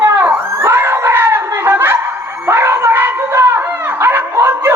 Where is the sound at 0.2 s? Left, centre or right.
Right.